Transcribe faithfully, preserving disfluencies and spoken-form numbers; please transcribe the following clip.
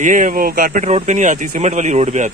ये वो carpet road पे नहीं आती, सीमेंट वाली रोड पे आती।